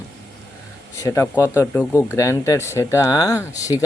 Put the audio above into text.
সেটা কতটুকু গ্র্যান্টেড সেটা স্বীকার।